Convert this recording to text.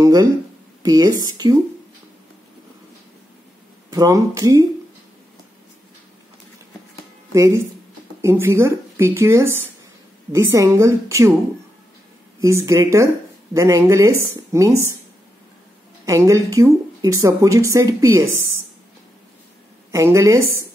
Angle PSQ from 3, where is in figure PQS, this angle Q is greater than angle S, means angle Q its opposite side PS, angle S.